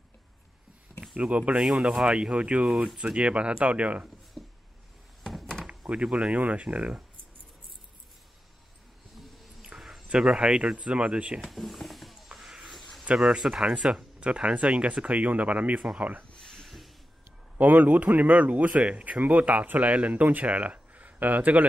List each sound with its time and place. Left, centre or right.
1.1 s speech: right
1.6 s speech: centre
2.1 s speech: right
4.4 s a sound: centre
5.2 s thunk: centre
6.1 s speech: right
9.1 s a sound: centre
10.1 s speech: centre
11.4 s speech: centre
13.1 s speech: centre
14.2 s speech: right
16.3 s a sound: centre
16.6 s a sound: centre
17.6 s speech: right